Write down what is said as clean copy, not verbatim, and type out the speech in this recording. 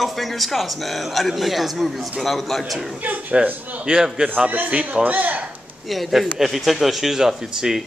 Fingers crossed, man. I didn't make those movies, but I would like to. Yeah, you have good hobbit feet, Ponce. Yeah, I do. If you took those shoes off, you'd see.